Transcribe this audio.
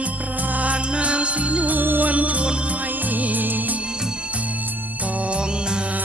ปรางนางสีนวลชวนให้ ปองนา